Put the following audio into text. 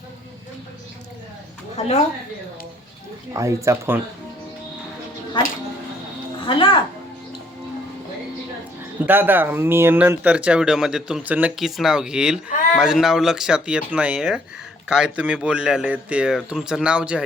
Hello. आईचा phone. Hello. दादा, मी नंतरच्या व्हिडिओमध्ये तुमचं नक्कीच नाव घेईल. माझं नाव लक्षात येत नाही आहे काय तुम्ही बोललेले ते. तुमचं नाव जे आहे.